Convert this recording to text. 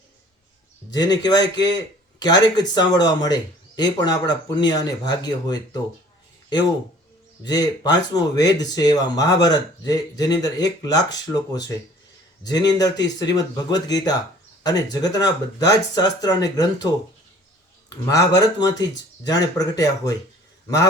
જેને કહેવાય કે ક્યારેક જ સાંભળવા મળે, એ પણ આપણા પુણ્ય અને ભાગ્ય હોય તો. એવું જે પાંચમો વેદ છે એવા મહાભારત, જેની અંદર 1 લાખ શ્લોકો છે, જેની અંદરથી શ્રીમદ ભગવદ્ ગીતા અને જગતના બધા જ શાસ્ત્ર અને ગ્રંથો મહાભારતમાંથી જ જાણે પ્રગટ્યા હોય.